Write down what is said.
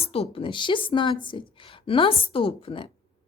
Наступне 16. Наступне.